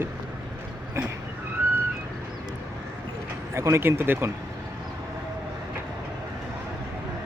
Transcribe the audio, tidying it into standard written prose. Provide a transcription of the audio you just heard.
এখনই কিন্তু দেখুন।